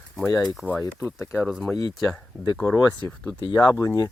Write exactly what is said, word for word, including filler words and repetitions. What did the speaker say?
Моя іква. І тут таке розмаїття дикоросів, тут і яблуні.